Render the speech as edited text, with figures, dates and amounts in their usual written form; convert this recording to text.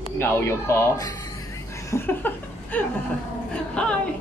牛肉河。Hi。